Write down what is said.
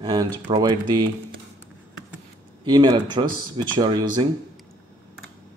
And provide the email address which you are using.